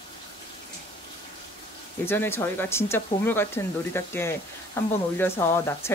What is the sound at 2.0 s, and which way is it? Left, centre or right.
Speech, centre.